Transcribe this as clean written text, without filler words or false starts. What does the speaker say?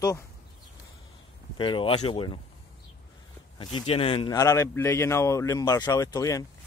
Pero ha sido bueno. Aquí tienen, ahora le he llenado, le he embalsado esto bien.